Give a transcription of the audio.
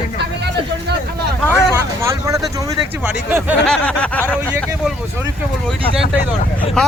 মালপাড়াতে জমি দেখছি বাড়ি করবো। আর ওই ইয়েকে বলবো, শরীফকে বলবো, ওই ডিজাইনটাই দরকার।